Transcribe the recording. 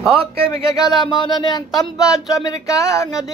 Okay, magagala mao na ni ang tambad sa Amerika nga.